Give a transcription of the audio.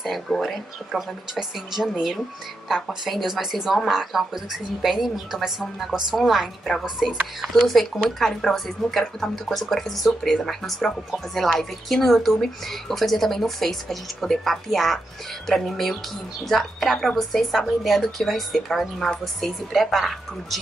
Agora, provavelmente vai ser em janeiro, tá? Com a fé em Deus, mas vocês vão amar, que é uma coisa que vocês me pedem muito, então vai ser um negócio online pra vocês. Tudo feito com muito carinho pra vocês, não quero contar muita coisa, eu quero fazer surpresa, mas não se preocupe com fazer live aqui no YouTube, eu vou fazer também no Face pra gente poder papear, pra mim meio que já era pra vocês, sabe a ideia do que vai ser, pra animar vocês e preparar pro dia.